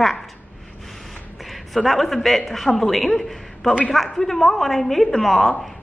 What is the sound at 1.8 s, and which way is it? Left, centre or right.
A woman's voice, centre.